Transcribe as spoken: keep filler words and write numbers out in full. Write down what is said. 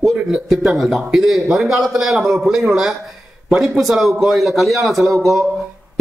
ஒரு திட்டங்கள் தான் இது. வருங்காலத்தில் நம்மளோட பிள்ளைங்களோட படிப்பு செலவுக்கோ இல்லை கல்யாண செலவுக்கோ.